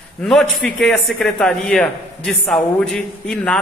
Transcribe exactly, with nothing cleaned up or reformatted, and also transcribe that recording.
Notifiquei a Secretaria de Saúde e nada.